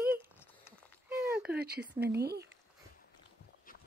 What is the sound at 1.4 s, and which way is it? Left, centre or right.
Speech, right.